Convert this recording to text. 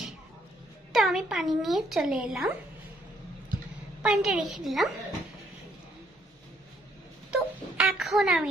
তো আমি পানি নিয়ে চলে এলাম, পানিটা রেখে দিলাম। তো এখন আমি